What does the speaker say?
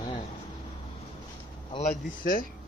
হ্যাঁ, আল্লাহ দিচ্ছে।